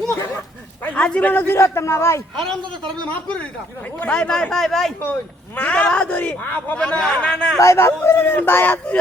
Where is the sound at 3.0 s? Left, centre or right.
Left; by 4.9 s centre.